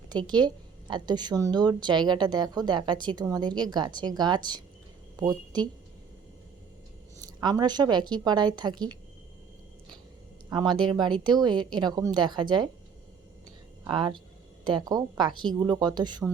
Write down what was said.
থেকে এত সুন্দর জায়গাটা দেখো, দেখাচ্ছি তোমাদেরকে, গাছে গাছ ভর্তি। আমরা সব একই পাড়ায় থাকি, আমাদের বাড়িতেও এরকম দেখা যায়। আর দেখো পাখিগুলো কত সুন্দর।